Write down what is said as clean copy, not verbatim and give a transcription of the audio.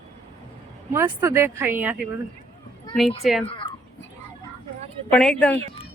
મસ્ત દેખાય અહીંયાથી બધું નીચે પણ એકદમ.